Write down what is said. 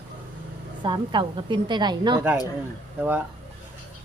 39ก็เป็นไปได้เนาะ ได้เออแต่ว่า